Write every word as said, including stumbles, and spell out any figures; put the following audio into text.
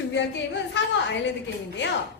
준비한 게임은 상어 아일랜드 게임인데요.